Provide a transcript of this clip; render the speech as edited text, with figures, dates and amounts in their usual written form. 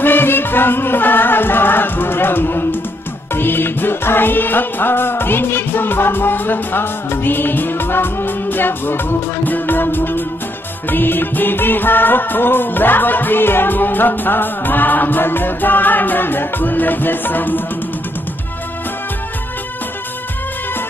ވެރިކަން އާލާކުރަމުން. އީދު އައީ ހިނިތުންވަމުން، މިނިވަން ހުވަނދުލަމުން، ރީތިވިހާ ލަވަ ކިޔަމުން، މާމަލުގާ ނަލަ ކުލަ ޖައްސަމުން.